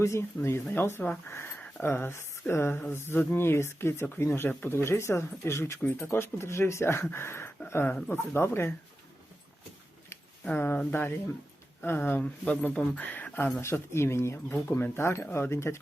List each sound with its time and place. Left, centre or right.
0.0 s speech: left
10.5 s speech: left
12.2 s speech: centre; by 15.8 s left